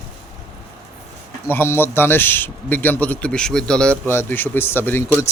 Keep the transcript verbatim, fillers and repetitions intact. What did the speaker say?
মোহাম্মদ দানেশ বিজ্ঞান প্রযুক্তি বিশ্ববিদ্যালয়ের প্রায় দুইশো পিস চাবি রিং করেছি।